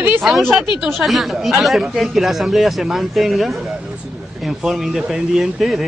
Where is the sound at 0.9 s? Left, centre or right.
Centre.